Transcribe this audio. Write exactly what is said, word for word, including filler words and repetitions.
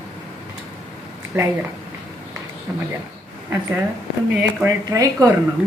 लायक जाला, मजा. आतां तुमी एक वेळ ट्राय कर न्हू.